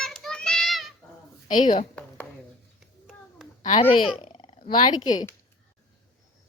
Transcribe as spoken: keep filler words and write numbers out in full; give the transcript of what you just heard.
అయ్యో, అరే వాడికి.